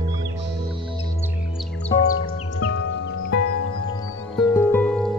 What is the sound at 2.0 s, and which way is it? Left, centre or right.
Music, left.